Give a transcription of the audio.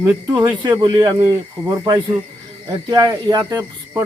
মৃত্যু হৈছে বুলি আমি খবৰ পাইছোঁ। এতিয়া ইয়াতে।